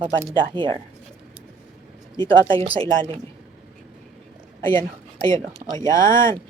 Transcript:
Banda here. Dito ata yun sa ilalim eh. Ayan, ayan, oh. Ayan.